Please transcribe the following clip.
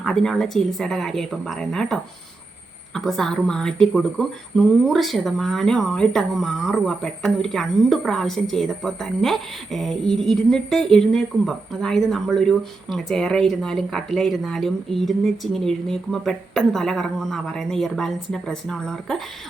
അതിനുള്ള ചികിത്സയുടെ കാര്യമാണ് ഇപ്പം പറയുന്നത് കേട്ടോ. അപ്പോൾ സാറ് മാറ്റി കൊടുക്കും. 100% അങ്ങ് മാറുക. പെട്ടെന്ന് ഒരു 2 പ്രാവശ്യം ചെയ്തപ്പോൾ തന്നെ ഇരുന്നിട്ട് എഴുന്നേൽക്കുമ്പം, അതായത് നമ്മളൊരു ചെയറേ ഇരുന്നാലും കട്ടിലേ ഇരുന്നാലും ഇരുന്നിച്ചിങ്ങനെ എഴുന്നേൽക്കുമ്പോൾ പെട്ടെന്ന് തല കറങ്ങുമെന്നാണ് പറയുന്നത് ഇയർ ബാലൻസിൻ്റെ പ്രശ്നമുള്ളവർക്ക്.